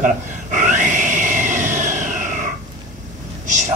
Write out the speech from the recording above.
から。白。